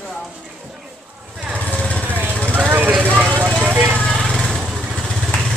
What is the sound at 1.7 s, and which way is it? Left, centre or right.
Vehicle, centre.